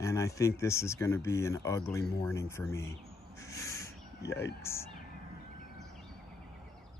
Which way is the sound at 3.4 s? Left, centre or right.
Centre.